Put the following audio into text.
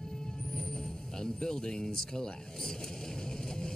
And buildings collapse.